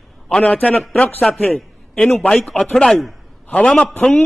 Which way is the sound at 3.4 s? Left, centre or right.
Left.